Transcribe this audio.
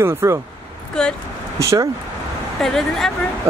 Feeling for real? Good. You sure? Better than ever.